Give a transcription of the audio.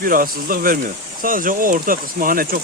Bir rahatsızlık vermiyor. Sadece o orta kısmı hani çok.